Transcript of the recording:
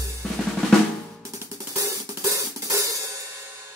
(no speech)